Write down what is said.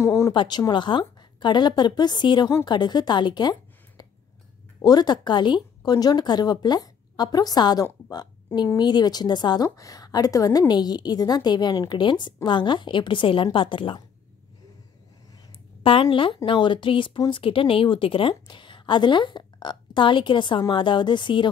3 பச்சை மிளகா, கடலைப்பருப்பு, சீரகம், கடுகு தாளிக்க, ஒரு தக்காளி, கொஞ்சோண்டு கருவேப்பிலை, அப்புறம் சாதம், நீங்கள் மீதி வச்சிருந்த சாதம், அடுத்து வந்து நெய். இதுதான் தேவையான இன்க்ரீடியன்ட்ஸ். வாங்க எப்படி செய்யலான்னு பார்த்துடலாம். பேனில் நான் ஒரு 3 ஸ்பூன்ஸ் கிட்ட நெய் ஊற்றிக்கிறேன். அதில் தாளிக்கிற சாமான், அதாவது சீரகம்.